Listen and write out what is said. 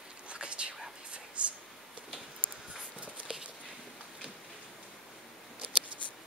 Look at you, happy face.